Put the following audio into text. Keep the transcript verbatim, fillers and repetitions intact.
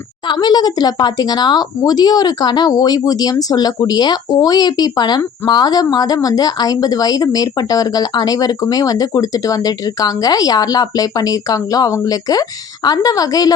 தமிழகத்தில் பார்த்தீங்கன்னா முதியோருக்கான ஓய்வூதியம் சொல்லக்கூடிய ஓஏபி பணம் மாதம் மாதம் வந்து ஐம்பது வயது மேற்பட்டவர்கள் அனைவருக்குமே வந்து கொடுத்துட்டு வந்துட்டு இருக்காங்க. யாரெல்லாம் அப்ளை பண்ணியிருக்காங்களோ அவங்களுக்கு. அந்த வகையில்.